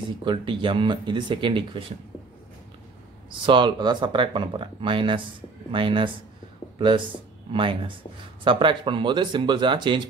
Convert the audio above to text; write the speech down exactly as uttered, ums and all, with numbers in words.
Equal to M. இது second equation. Solve, அதாவது subtract பண்ண போகிறேன். Minus minus plus minus. Subtract பண்ணும்போது சிம்பிள்ஸ் எல்லாம் சேஞ்ச்.